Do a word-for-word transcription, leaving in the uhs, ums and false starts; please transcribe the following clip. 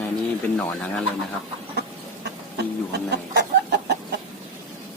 ในนี้เป็นหนอนทั้งนั้นเลยนะครับ ที่อยู่ข้างใน